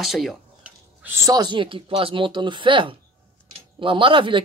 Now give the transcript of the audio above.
Aí, ó. Sozinho aqui, quase montando ferro. Uma maravilha.